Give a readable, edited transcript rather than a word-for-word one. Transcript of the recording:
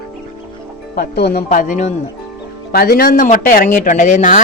10 1 11 11 മുട്ട ഇറങ്ങിയിട്ടുണ്ട്. ഇത്.